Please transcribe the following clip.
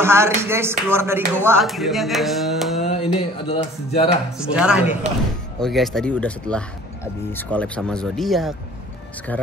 Hari guys keluar dari goa akhirnya guys. Ini adalah sejarah. Sejarah nih. Oke guys, tadi udah setelah habis collab sama Zodiac. Sekarang.